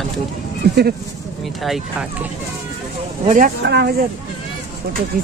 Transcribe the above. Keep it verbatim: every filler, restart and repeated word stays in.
मिठाई खा के। बढ़िया खाना हो जाए। फोटो।